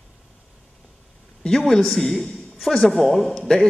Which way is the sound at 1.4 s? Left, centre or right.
Centre.